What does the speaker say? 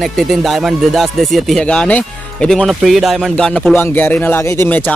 ඉතින් ඩයමන්ඩ් 2230 ගානේ. ඉතින් ඔන්න ෆ්‍රී ඩයමන්ඩ් ගන්න පුළුවන් ගැරිනලාගෙන්. ඉතින් මේ.